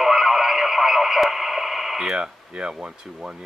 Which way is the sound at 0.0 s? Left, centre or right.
Centre.